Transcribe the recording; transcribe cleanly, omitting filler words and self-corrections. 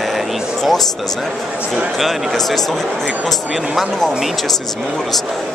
Encostas, né, vulcânicas. Eles estão reconstruindo manualmente esses muros.